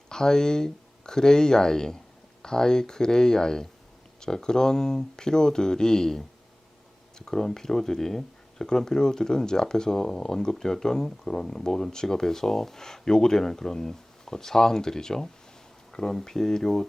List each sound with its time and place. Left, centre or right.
0.1 s speech: centre